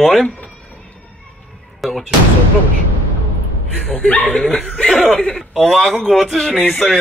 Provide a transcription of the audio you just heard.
Molim? Hoćeš da se oprobaš? Ok, ajde. Ovako gucaš nisam.